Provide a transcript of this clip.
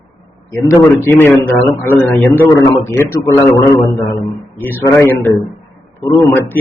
எந்த ஒரு தீமை வந்தாலும் அல்லது எந்த ஒரு நமக்கு ஏற்றுக்கொள்ளாத உணர்வு வந்தாலும் ஈஸ்வரா என்று புருவ மத்திய.